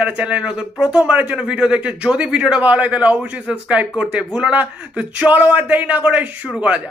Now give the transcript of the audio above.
যারা চ্যানেলে নতুন প্রথমবারের জন্য ভিডিও দেখছো, যদি ভিডিওটা ভালো লাগে তাহলে অবশ্যই সাবস্ক্রাইব করতে ভুলো না। তো চলো আর দেরি না করে শুরু করা যাক।